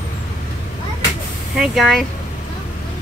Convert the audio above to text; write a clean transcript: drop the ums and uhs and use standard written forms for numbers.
Hey guys.